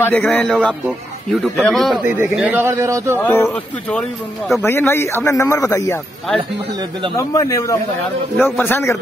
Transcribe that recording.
देख रहे हैं लोग आपको यूट्यूब पर वीडियो करते ही देखेंगे। तो भैया भाई अपना नंबर बताइए आप। नंबर नहीं बताऊंगा यार, लोग परेशान करते।